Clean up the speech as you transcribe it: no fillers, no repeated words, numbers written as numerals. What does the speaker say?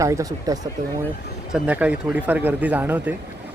शाळेच्या सुट्ट्या असतात, त्यामुळे संध्याकाळी थोडीफार गर्दी जाणवते.